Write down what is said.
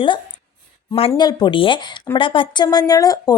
മഞ്ഞൾപ്പൊടിയെ, നമ്മുടെ പച്ചമഞ്ഞൾ.